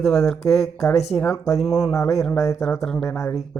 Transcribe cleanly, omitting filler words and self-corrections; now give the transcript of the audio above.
எழுதுவதற்கு கடைசி நாள் 13/4/2022 என அறிவிக்கப்பட்டிருக்கிறது.